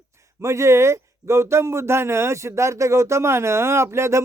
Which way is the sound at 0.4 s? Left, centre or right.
Right.